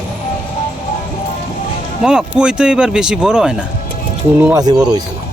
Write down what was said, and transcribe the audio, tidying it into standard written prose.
মামা, কই তো এবার বেশি বড় হয় না। কোনো মাছই বড় হয়েছে না।